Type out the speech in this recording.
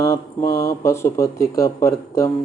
ఆత్మా పశుపతికపర్దం.